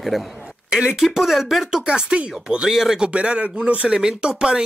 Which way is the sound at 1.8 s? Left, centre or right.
Right.